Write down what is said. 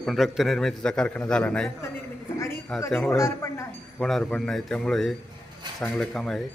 पण रक्तनिर्मितीचा कारखाना झाला नाही. रक्तनिर्मितीचा आणि कधी होणार पण नाही. होणार पण नाही, त्यामुळं हे चांगलं काम आहे.